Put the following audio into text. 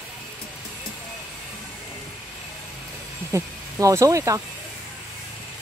Ngồi xuống đi con.